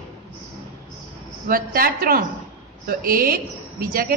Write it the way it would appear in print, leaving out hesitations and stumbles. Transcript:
વત્તા 3, તો 1, બીજા.